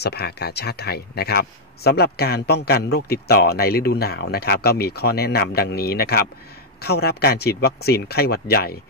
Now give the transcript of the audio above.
สภากาชาดไทยนะครับสำหรับการป้องกันโรคติดต่อในฤดูหนาวนะครับ ก็มีข้อแนะนำดังนี้นะครับ เข้ารับการฉีดวัคซีนไข้หวัดใหญ่